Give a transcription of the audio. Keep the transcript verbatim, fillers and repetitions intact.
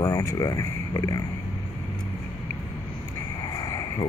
Around today, but yeah.